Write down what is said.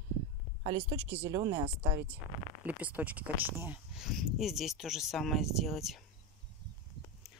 А листочки зеленые оставить. Лепесточки точнее. И здесь то же самое сделать.